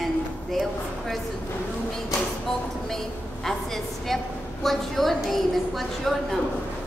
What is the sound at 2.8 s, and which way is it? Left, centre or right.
A woman's voice, centre.